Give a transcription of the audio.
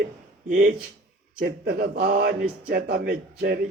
ఏ చిత్రతా నిశ్చితమెచ్చరి.